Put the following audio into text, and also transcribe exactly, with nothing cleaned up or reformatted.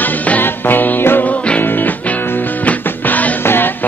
How does that feel? How does that